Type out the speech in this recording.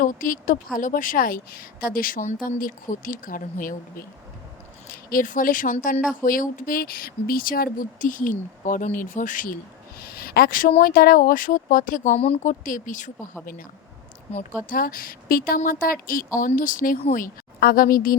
অতিরিক্ত ভালোবাসাই তাদের সন্তানদের ক্ষতির কারণ হয়ে উঠবে। এর ফলে সন্তানরা হয়ে উঠবে বিচার বুদ্ধিহীন, পরনির্ভরশীল। একসময় তারা অসৎ পথে গমন করতে পিছু পা হবে না। মোট কথা, পিতামাতার এই অন্ধ স্নেহই আগামী দিন।